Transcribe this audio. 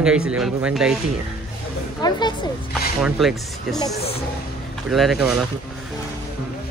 കഴിച്ചില്ലേ? നമ്മളിപ്പോൾ വൻ dieting. Cornflakes, yes. പിള്ളേരൊക്കെ വളർന്നു.